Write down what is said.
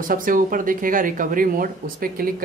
सबसे ऊपर दिखेगा रिकवरी मोड, उस पर क्लिक।